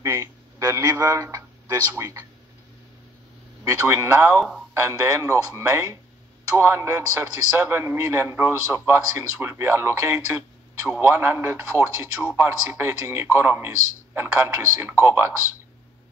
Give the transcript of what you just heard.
Be delivered this week. Between now and the end of May, 237 million doses of vaccines will be allocated to 142 participating economies and countries in COVAX.